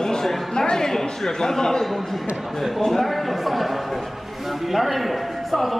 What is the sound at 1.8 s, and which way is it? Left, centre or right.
A man's voice, centre.